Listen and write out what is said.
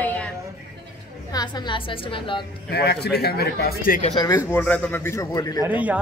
हाँ, some last words to my vlog. Actually है मेरे पास, ठीक है, सर्विस बोल रहा है तो मैं बीच में बोल ही लेता हूँ।